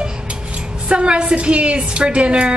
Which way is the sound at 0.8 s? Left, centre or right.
Right.